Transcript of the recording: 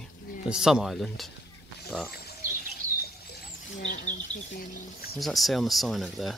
Yeah. There's some island, but... Yeah, amphibians. What does that say on the sign over there?